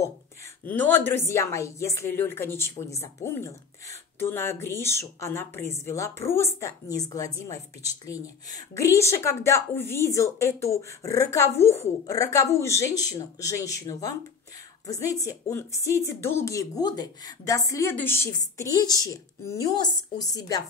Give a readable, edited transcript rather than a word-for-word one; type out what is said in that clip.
Но, друзья мои, если Лёлька ничего не запомнила, то на Гришу она произвела просто неизгладимое впечатление. Гриша, когда увидел эту роковуху, роковую женщину, женщину-вамп, вы знаете, он все эти долгие годы до следующей встречи нес у себя в